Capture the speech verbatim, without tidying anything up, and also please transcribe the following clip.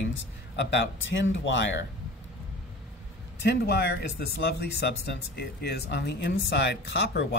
About tinned wire. Tinned wire is this lovely substance. It is on the inside copper wire.